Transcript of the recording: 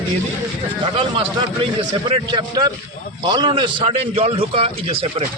দিয়ে দিই। Ghatal master plan যে separate chapter, all on a sudden জল ঢোকা is a separate.